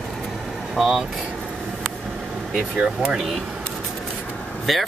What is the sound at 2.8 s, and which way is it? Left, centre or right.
Speech, right.